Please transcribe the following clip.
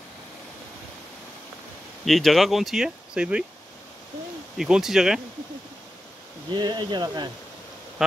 ये जगह कौन सी है सईद भाई? ये कौन सी जगह है? ये इलाका है।